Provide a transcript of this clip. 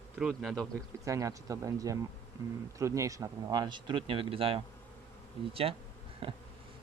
Trudne do wychwycenia, czy to będzie trudniejsze na pewno, ale się trudnie wygryzają. Widzicie?